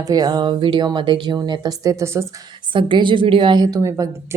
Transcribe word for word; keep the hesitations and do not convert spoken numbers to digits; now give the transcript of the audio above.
व्हिडिओमध्ये घेऊन येत असते. तसंच सगळे जे व्हिडिओ आहे तुम्ही बघितले.